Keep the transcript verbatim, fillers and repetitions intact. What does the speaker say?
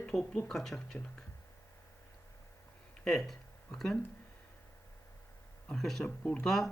Toplu kaçakçılık. Evet. Bakın. Arkadaşlar, burada.